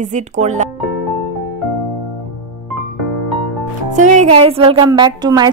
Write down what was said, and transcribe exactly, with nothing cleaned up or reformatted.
Visit করলাম। So hey guys, welcome back to my